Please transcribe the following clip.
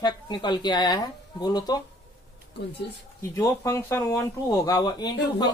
Fact निकल के आया है, बोलो तो। कौन चीज? कि जो फंक्शन 1 2 होगा वह इन टू।